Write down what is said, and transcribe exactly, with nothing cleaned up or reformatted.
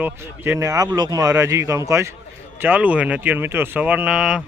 જેને આ બ્લોકમાં હરાજી કામકાજ ચાલુ છે ને અત્યારે મિત્રો સવારના.